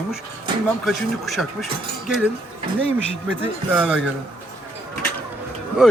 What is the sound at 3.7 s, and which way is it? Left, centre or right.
Speech, centre.